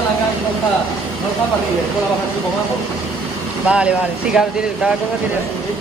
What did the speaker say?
No está para arriba, después la baja así para abajo. Vale, vale. Sí, claro, cada cosa tiene su.